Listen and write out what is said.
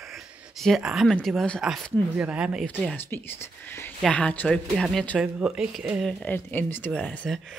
Så siger jeg, ah, men det var også aften nu, jeg vejer mig efter jeg har spist. Jeg har mere tøj på, ikke? End hvis det var altså.